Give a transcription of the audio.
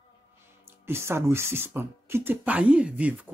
E sa dwe sispann. Kite payen viv.